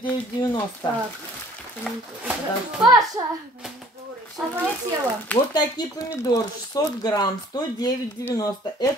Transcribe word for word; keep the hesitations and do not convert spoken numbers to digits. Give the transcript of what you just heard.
девять девяносто. Так. Паша! Отлетела. Вот такие помидоры, шестьсот грамм, сто девять девяносто. Это